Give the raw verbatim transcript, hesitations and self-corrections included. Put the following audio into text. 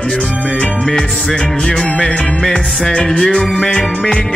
You make me sing, you make me say, you make me.